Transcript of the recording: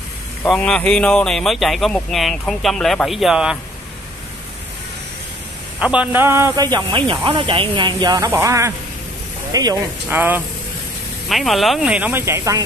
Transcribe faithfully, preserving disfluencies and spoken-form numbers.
Con Hino này mới chạy có một nghìn không trăm lẻ bảy giờ à. Ở bên đó cái dòng máy nhỏ nó chạy ngàn giờ nó bỏ ha. Ví dụ ờ, máy mà lớn thì nó mới chạy tăng.